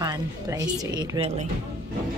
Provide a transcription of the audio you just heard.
Fun place to eat, really.